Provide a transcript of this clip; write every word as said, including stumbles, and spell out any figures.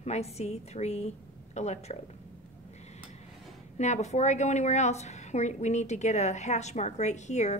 my C three electrode. Now before I go anywhere else, we, we need to get a hash mark right here.